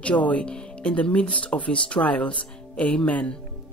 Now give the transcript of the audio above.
Joy in the midst of his trials. Amen.